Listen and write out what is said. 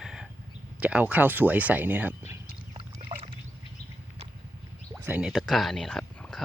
จะเอาข้าวสวยใส่เนี่ยครับ ใส่ในตะกร้าเนี่ยครับ